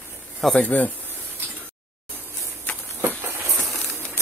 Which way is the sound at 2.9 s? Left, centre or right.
Right.